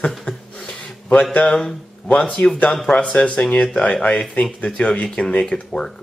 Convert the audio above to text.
But once you've done processing it, I think the two of you can make it work.